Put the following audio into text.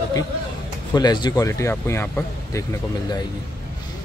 Full HD quality आपको यहाँ पर देखने को मिल जाएगी।